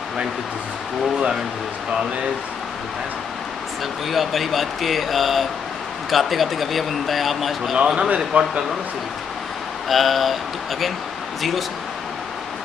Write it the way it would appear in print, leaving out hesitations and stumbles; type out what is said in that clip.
Went to this school, I went to this college. Sir, वही आप वाली बात के गाते गाते गवैया बनता है आप। बुलाओ ना, मैं रिकॉर्ड कर रहा हूँ ना सीरीज। अगेन zero से।